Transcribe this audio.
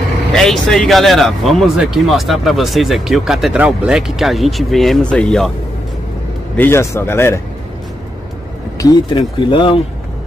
É isso aí, galera. Vamos aqui mostrar pra vocês aqui o Catedral Black que a gente viemos aí, ó. Veja só, galera. Aqui, tranquilão.